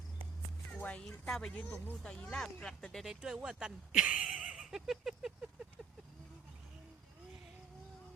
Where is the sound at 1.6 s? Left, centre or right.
Left.